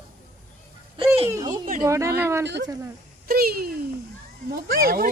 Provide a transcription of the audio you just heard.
ಗೋಡನ ಮಲ್ಪುಚಲ. 3. Mobile.